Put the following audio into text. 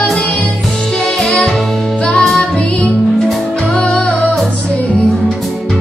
Stand by me. Oh, stand.